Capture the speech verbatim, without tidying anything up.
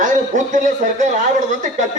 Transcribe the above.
ಬುದ್ಧಿಲ್ಲ ಸರ್ಕಾರ ಆಗ್ಬಾರ್ದಂತೆ ಕಪ್ಪಿ.